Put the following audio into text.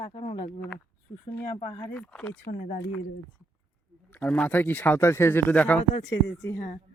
তাকানো লাগবে না, শুশুনিয়া পাহাড়ের পেছনে দাঁড়িয়ে রয়েছে। আর মাথায় কি সাঁওতাল সেজেছে একটু দেখাও। সাঁওতাল সেজেছি, হ্যাঁ।